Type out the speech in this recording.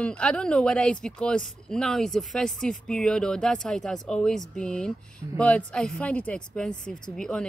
I don't know whether it's because now is a festive period or that's how it has always been, but I find it expensive, to be honest.